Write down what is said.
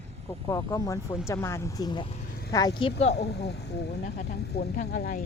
กกอกก็เหมือนฝนจะมาจริงๆแหละถ่ายคลิปก็โอ้โหนะคะ ทั้งฝนทั้งอะไร